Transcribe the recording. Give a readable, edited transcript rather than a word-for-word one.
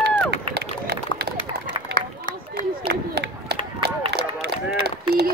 Austin Strickland. Keegan.